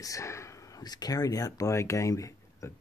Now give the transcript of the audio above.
It was carried out by a